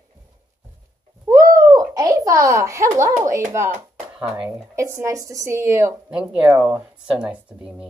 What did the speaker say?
Woo! Ava! Hello, Ava. Hi. It's nice to see you. Thank you. It's so nice to be me.